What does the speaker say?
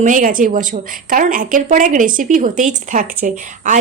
জমে গেছে এবছর, কারণ একের পর এক রেসিপি হতেই থাকছে।